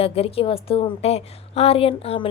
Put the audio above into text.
దగ్గరికి వస్తూ ఉంటే ఆర్యన్ ఆమె.